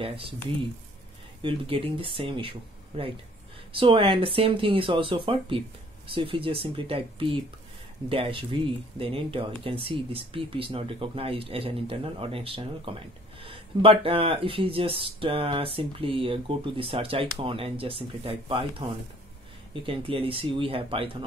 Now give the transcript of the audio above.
-v, you will be getting the same issue, right? So, and the same thing is also for pip. So if you just simply type pip -v, then enter, you can see this pip is not recognized as an internal or an external command. But if you just simply go to the search icon and just simply type Python, you can clearly see we have Python.